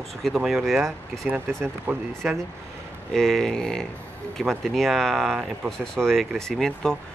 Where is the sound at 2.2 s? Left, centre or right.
Centre.